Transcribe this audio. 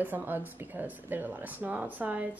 Some Uggs because there's a lot of snow outside.